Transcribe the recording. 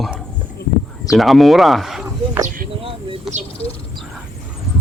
Pinakamura.